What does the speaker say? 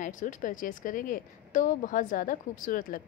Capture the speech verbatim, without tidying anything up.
Night suits purchase करेंगे तो वो बहुत ज़्यादा खूबसूरत लगते।